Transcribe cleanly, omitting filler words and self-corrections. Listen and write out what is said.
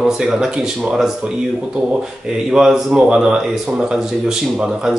能性がなきにしもあらずということを言わずもがな、そんな感じでよしんばな感じ。